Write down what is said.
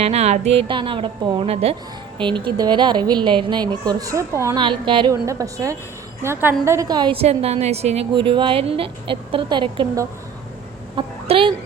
ഞാൻ ആദ്യമായിട്ടാണ് അവിടെ പോണത്. എനിക്കിതുവരെ അറിവില്ലായിരുന്നു അതിനെക്കുറിച്ച്. പോണ ആൾക്കാരും ഉണ്ട്. പക്ഷേ ഞാൻ കണ്ടൊരു കാഴ്ച എന്താണെന്ന് വെച്ച് കഴിഞ്ഞാൽ, ഗുരുവായൂരിൽ എത്ര തിരക്കുണ്ടോ അത്രയും.